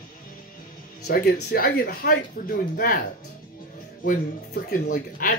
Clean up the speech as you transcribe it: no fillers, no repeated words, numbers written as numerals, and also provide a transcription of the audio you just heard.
So I get hyped for doing that. When freaking, like,